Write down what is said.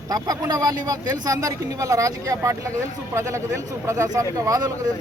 తప్పకుండా వాళ్ళు ఇవాళ తెలుసు అందరికీ, ఇవాళ రాజకీయ పార్టీలకు తెలుసు, ప్రజలకు తెలుసు, ప్రజాస్వామిక వాదులకు తెలుసు.